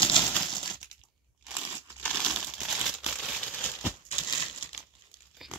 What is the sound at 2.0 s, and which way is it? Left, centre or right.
Crumpling, centre.